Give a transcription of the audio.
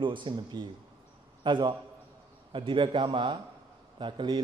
လို့အဆင်မပြေဘူး။ အဲဆိုဒီဘက်ကမ်းမှာဒါကလေး။